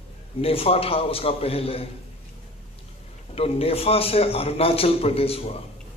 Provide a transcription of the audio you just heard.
नेफा था उसका पहले, तो नेफा से अरुणाचल प्रदेश हुआ।